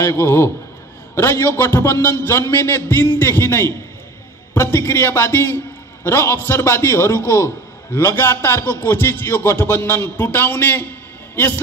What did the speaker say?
भएको हो। र यो गठबन्धन जन्मिने दिनदेखि नै प्रतिक्रियावादी र अवसरवादीहरूको लगातारको कोसिस यो गठबन्धन टुटाउने।